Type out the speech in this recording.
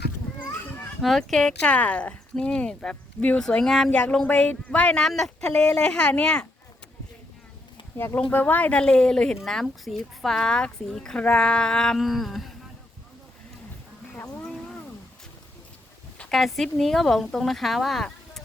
โอเคค่ะ นี่แบบวิวสวยงามอยากลงไปว่ายน้ำทะเลเลยค่ะเนี่ย อยากลงไปว่ายทะเลเลยเห็นน้ำสีฟ้าสีคราม การซิปนี้ก็บอกตรงนะคะว่า